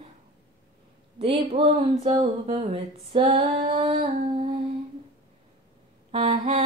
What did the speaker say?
Deep wounds over its sun. I